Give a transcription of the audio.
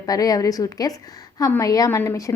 చెప్పారు every suit case. అమ్మయ్య, మన మిషన్.